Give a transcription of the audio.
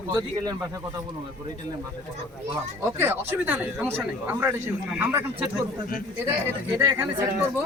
যদি ইটালিয়ান ভাষায় কথা বলুন, এরপর ইটালিয়ান ভাষায় কথা বলা। ওকে, অসুবিধা নেই, সমস্যা নেই। আমরা এখন সেট করবো, এটা এখানে সেট করবো।